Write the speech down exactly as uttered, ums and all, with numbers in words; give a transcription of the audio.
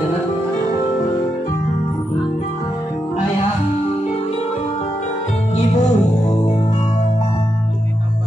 Ayah, ibu.